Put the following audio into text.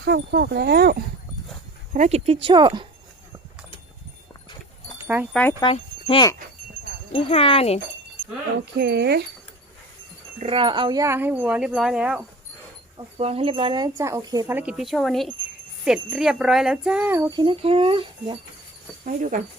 เข้าคอกแล้ว ภารกิจพิชโช ไปไปไปแฮะ อีฮานี่ โอเค เราเอาหญ้าให้วัวเรียบร้อยแล้ว เอาเฟืองให้เรียบร้อยแล้วจ้าโอเค ภารกิจพี่โชวันนี้ เสร็จเรียบร้อยแล้วจ้า โอเคนะคะ เดี๋ยว ให้ดูกัน